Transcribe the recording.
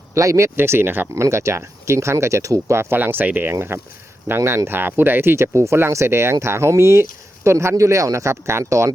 ไล่เม็ดจังซี่นะครับมันก็จะกิ่งพันธุ์ก็จะถูกกว่าฝรั่งไส้แดงนะครับ ดังนั้นถ้าผู้ใดที่จะปลูกฝรั่งไส้แดงถ้าเขามีต้นพันธุ์อยู่แล้วนะครับ การตอน